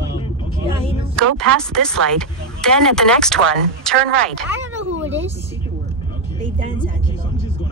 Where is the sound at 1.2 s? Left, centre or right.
Centre.